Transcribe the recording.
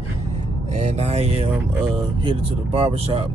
And I am headed to the barbershop.